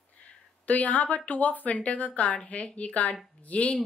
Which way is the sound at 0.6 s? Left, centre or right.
Left.